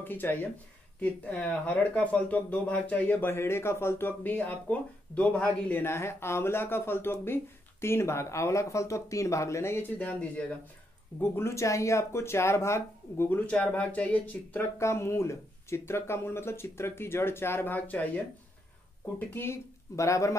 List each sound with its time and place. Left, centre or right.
0.0 s speech: left
5.9 s speech: left
9.8 s speech: left
11.1 s speech: left
13.3 s speech: centre
14.8 s speech: left
19.1 s speech: left